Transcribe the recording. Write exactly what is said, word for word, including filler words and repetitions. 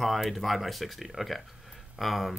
pi divide by sixty. Okay. Um,